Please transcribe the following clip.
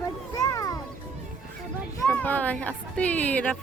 সবাই আস্তে।